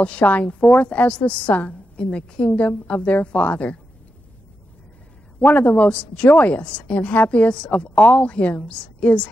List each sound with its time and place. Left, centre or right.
0.2 s a woman's voice: left
5.4 s a woman's voice: left